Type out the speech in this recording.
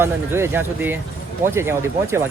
વાંધો નહીં, જોઈએ જ્યાં સુધી પહોંચે ત્યાં સુધી પહોંચે. બાકી.